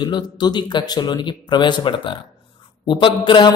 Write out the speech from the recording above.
తుది కక్షలోనికి ప్రవేశపెడతారు. ఉపగ్రహం.